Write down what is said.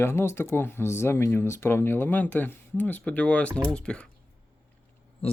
Діагностику, заміню несправні елементи, ну і сподіваюсь на успіх.